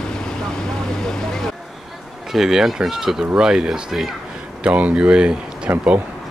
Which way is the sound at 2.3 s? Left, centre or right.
Centre.